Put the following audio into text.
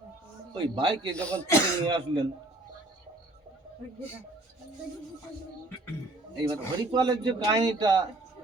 ওই ভাইকে যখন তুলে নিয়ে আসলেন, এইবার হরিপালের যে কাহিনীটা।